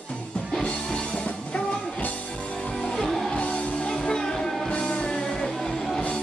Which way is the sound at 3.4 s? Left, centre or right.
Left.